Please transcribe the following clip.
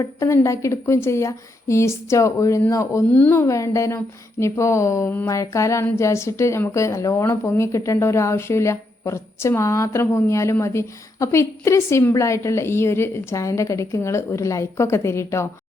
പെട്ടെന്ന് ഉണ്ടാക്കിയെടുക്കുകയും ചെയ്യാം. ഈസ്റ്റോ ഉഴുന്നോ ഒന്നും വേണ്ടേനും. ഇനിയിപ്പോൾ മഴക്കാലമാണെന്ന് വിചാരിച്ചിട്ട് നമുക്ക് നല്ലോണം പൊങ്ങി കിട്ടേണ്ട ഒരു ആവശ്യമില്ല, കുറച്ച് മാത്രം പൊങ്ങിയാലും മതി. അപ്പോൾ ഇത്രയും സിമ്പിളായിട്ടുള്ള ഈ ഒരു ചായന്റെ കടിക്ക് നിങ്ങൾ ഒരു ലൈക്കൊക്കെ തരീട്ടോ.